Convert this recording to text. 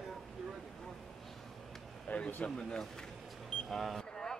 You're ready, come on. What are you filming now?